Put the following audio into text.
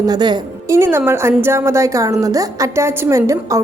ഇനി നമ്മൾ അഞ്ചാമതായി കാണുന്നത് അറ്റാച്ച്മെന്റും.